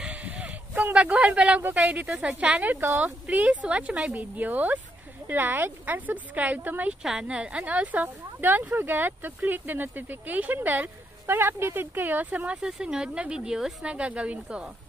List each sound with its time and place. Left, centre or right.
0.0 s a sound: centre
0.9 s speech: centre
7.0 s speech: centre